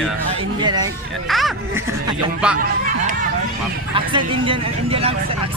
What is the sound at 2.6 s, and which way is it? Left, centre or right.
Speech, right.